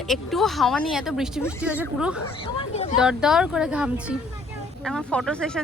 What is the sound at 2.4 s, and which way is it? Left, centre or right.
Speech, centre.